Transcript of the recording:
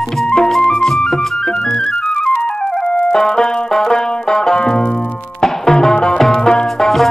(no speech)